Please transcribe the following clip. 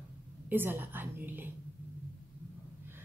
ezala annulé.